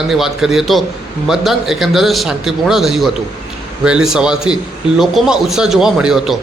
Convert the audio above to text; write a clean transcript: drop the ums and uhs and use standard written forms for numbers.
વાત કરીએ તો મતદાન એકંદરે શાંતિપૂર્ણ રહ્યું હતું. વહેલી સવારથી લોકોમાં ઉત્સાહ જોવા મળ્યો હતો.